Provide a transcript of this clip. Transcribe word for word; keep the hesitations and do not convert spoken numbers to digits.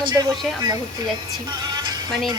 মধ্যে বসে আমরা ঘুরতে যাচ্ছি, মানে।